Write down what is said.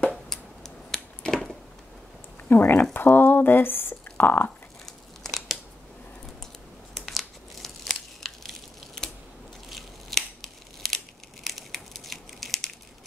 And we're gonna pull this off.